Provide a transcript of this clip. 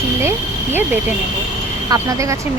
শিলে দিয়ে বেটে নেব। আপনাদের কাছে।